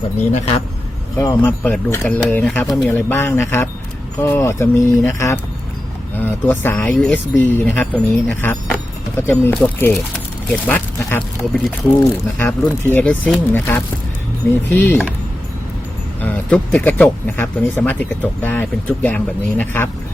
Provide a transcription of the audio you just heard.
แบบนี้นะครับ ก็มาเปิดดูกันเลยนะครับ ว่ามีอะไรบ้างนะครับ ก็จะมีนะครับ ตัวสาย USB นะครับตัวนี้นะครับ แล้วก็จะมีตัวเกจวัดนะครับ OBD2 นะครับ รุ่น TA Racing นะครับ มีที่ จุ๊บติดกระจกนะครับ ตัวนี้สามารถติดกระจกได้เป็นจุ๊บยางแบบนี้นะครับ